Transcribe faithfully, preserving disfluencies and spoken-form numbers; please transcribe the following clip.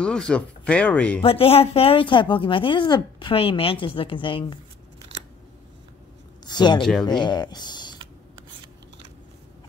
Looks a fairy. But they have fairy type Pokemon. I think this is a praying mantis looking thing. Some jelly. Jellyfish.